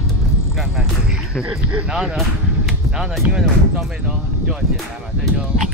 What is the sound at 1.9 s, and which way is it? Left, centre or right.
Speech, centre.